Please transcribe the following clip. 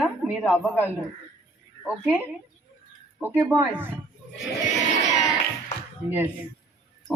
మీరు అవ్వగలరు. Okay, okay boys, yes.